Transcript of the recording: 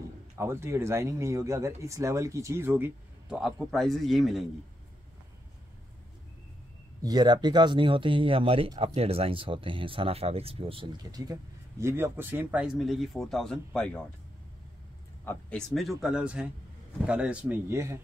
अव्वल तो ये डिज़ाइनिंग नहीं होगी, अगर इस लेवल की चीज़ होगी तो आपको प्राइजेज ये मिलेंगी। ये रेप्लिकाज नहीं होते हैं, ये हमारे अपने डिज़ाइंस होते हैं सना fabrics pure silk के, ठीक है। ये भी आपको सेम प्राइस मिलेगी 4000 पर यार्ड। अब इसमें जो कलर्स हैं, कलर इसमें ये है।